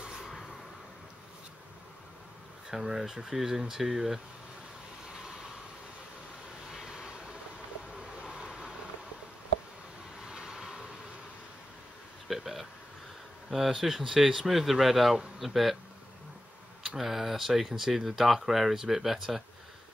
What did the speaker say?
Camera is refusing to. It's a bit better. So you can see, smooth the red out a bit, so you can see the darker areas a bit better.